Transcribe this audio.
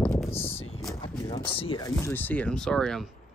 Let's see here. I do not see it. I usually see it. I'm sorry, I'm